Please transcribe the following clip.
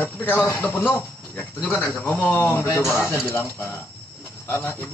Tapi kalau udah penuh, ya kita juga nggak bisa ngomong gitu, Pak. Saya bilang Pak, tanah ini.